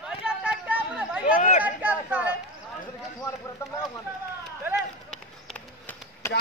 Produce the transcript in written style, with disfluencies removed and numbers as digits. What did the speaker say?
भैया।